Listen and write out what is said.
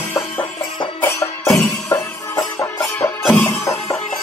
(no speech)